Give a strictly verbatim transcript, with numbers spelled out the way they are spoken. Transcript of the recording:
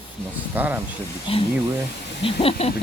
No staram się być miły.